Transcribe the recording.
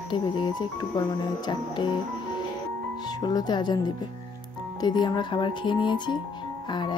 বেজে গেছে, একটু পর মানে 4:16-তে আজান দিবে। তো এদিকে আমরা খাবার খেয়ে নিয়েছি। আর